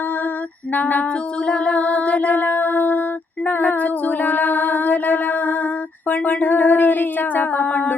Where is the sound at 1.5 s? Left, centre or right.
Left.